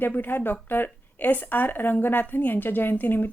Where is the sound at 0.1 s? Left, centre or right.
Left.